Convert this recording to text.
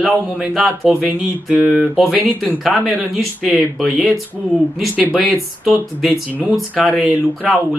La un moment dat au venit în cameră niște băieți tot deținuți care lucrau.